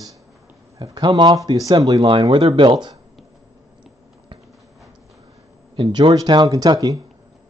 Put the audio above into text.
Have come off the assembly line where they're built in Georgetown, Kentucky.